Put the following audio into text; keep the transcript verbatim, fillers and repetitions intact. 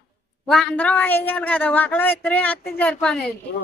అందరం వేయాలి కదా, ఒకరు ఇద్దరు వేస్తే సరిపోలేదు.